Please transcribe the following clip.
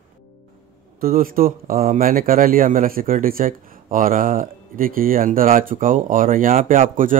तो दोस्तों मैंने करा लिया मेरा सिक्योरिटी चेक और देखिए ये अंदर आ चुका हूँ। और यहाँ पे आपको जो